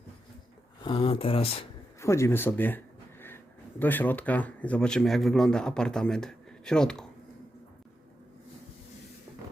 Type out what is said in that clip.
A teraz wchodzimy sobie do środka i zobaczymy, jak wygląda apartament w środku.